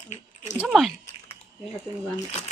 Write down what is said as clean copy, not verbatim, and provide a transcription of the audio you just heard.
Unsa man? Yung atong gamit.